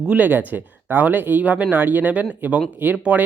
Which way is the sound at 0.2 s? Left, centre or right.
Right.